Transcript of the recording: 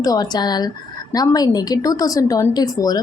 To our channel. நம்ம இன்றைக்கி 2024.